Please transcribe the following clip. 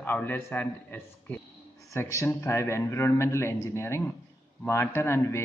Outlets and escape. Section 5 Environmental Engineering. Water and